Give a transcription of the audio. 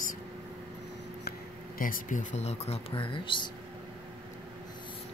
That's a beautiful little girl purse.